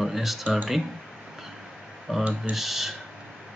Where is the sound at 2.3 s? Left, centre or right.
Centre.